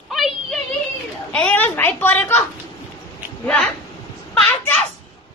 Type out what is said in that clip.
ए भाइ परेको। ल।